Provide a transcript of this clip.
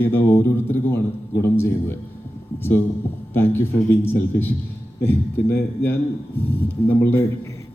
ചെയ്ത ഓരോരുത്തർക്കുമാണ് ഗുണം ചെയ്യുന്നത്. So thank you for being selfish. പിന്നെ ഞാൻ നമ്മളുടെ